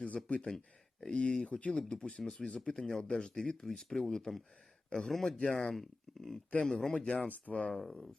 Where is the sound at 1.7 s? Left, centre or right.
Left.